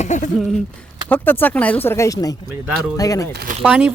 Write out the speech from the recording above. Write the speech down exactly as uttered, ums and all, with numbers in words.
फक्त चकणा आहे, दुसरं काहीच नाही. म्हणजे दारू आहे का नाही? पाणी.